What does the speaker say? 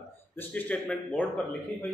जिसकी statement board पर लिखी हुई।